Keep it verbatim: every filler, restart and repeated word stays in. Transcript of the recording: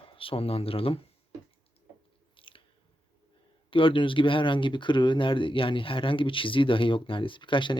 Sonlandıralım. Gördüğünüz gibi herhangi bir kırığı nerede, yani herhangi bir çiziği dahi yok neredeyse. Birkaç tane.